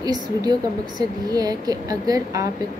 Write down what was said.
इस वीडियो का मकसद ये है कि अगर आप एक